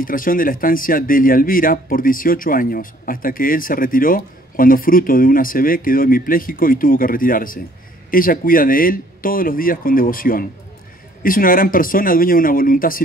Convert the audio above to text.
Administración de la estancia Delia Elvira por 18 años, hasta que él se retiró cuando fruto de una ACV quedó hemipléjico y tuvo que retirarse. Ella cuida de él todos los días con devoción. Es una gran persona dueña de una voluntad sin